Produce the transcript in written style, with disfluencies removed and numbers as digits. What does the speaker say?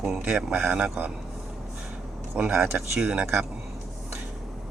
กรุงเทพมหานคร ค้นหาจากชื่อนะครับ